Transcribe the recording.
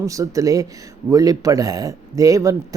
மாம்சத்திலே வெளிப்பட தேவன்.